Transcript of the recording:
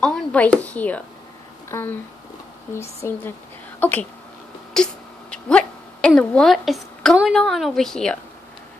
On right here? You see that? Okay, just what in the world is going on over here?